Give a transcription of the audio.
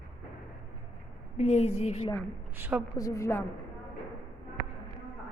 Bileziği falan, şapkası falan.